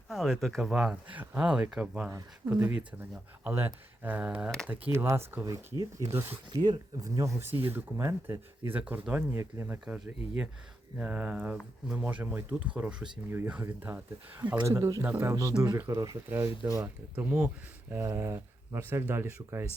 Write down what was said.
Але то кабан, але кабан. Подивіться на нього. Але такий ласковий кіт, і до сих пір в нього всі є документи, і закордонні, як Ліна каже, і є. Ми можемо і тут в хорошу сім'ю його віддати. Але Якщо дуже хороше, напевно дуже хорошу треба віддавати. Тому Марсель далі шукає.